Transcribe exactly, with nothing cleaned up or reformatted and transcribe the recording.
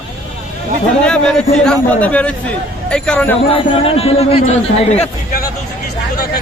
মিছিল নিয়ে বেরোচ্ছি, রাজপথে বেরোচ্ছি এই কারণে আমরা। ঠিক আছে।